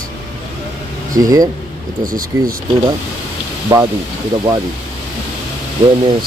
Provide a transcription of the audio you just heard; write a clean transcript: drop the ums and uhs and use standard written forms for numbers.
See here, it was squeezed to the body. Then